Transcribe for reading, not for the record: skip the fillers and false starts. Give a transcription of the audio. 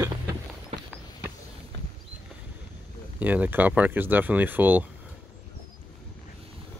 Yeah, the car park is definitely full.